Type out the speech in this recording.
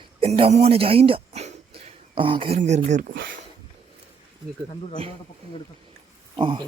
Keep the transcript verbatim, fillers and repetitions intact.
എന്റെ മോനെ ജൈന്റെ. ആ, കയറും കയറും കയറും. ആ.